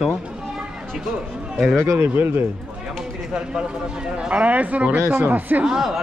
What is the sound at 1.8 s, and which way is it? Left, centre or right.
Speech, right.